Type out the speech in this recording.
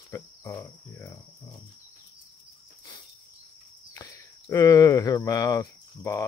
But, yeah. Her mouth.